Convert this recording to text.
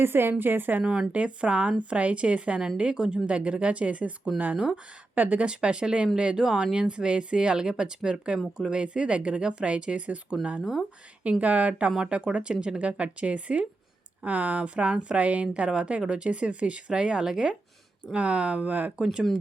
ఏం చేశాను అంటే ప్రాన్ ఫ్రై చేశానండి. కొంచెం దగ్గరగా చేసేసుకున్నాను. పెద్దగా స్పెషల్ ఏం లేదు. ఆనియన్స్ వేసి అలాగే పచ్చిమిరపకాయ ముక్కలు వేసి దగ్గరగా ఫ్రై చేసేసుకున్నాను. ఇంకా టమాటా కూడా చిన్న చిన్నగా కట్ చేసి ప్రాన్ ఫ్రై అయిన తర్వాత ఇక్కడ వచ్చేసి ఫిష్ ఫ్రై అలాగే కొంచెం.